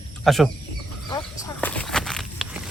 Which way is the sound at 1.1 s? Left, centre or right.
Centre.